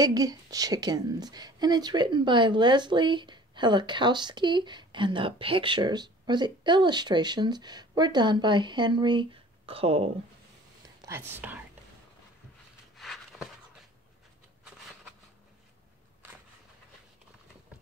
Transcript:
Big Chickens, and it's written by Leslie Helakoski, and the pictures or the illustrations were done by Henry Cole. Let's start.